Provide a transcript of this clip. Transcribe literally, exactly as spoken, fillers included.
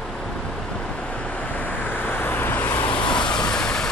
(no speech)